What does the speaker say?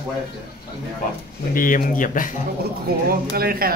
มึงดีมึงเหยียบได้ โอ้โหก็เล่นแค่